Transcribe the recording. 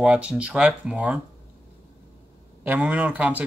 Watching, subscribe for more. And let me know in the comments.